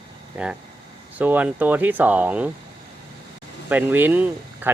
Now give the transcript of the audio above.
นะส่วนตัวที่ 2 เป็น winch.